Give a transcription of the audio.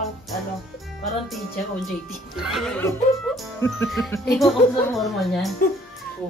Ano, parang teacher OJT. Ewan ko sa forma niya.